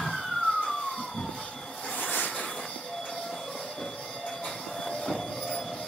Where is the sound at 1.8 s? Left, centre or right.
Left.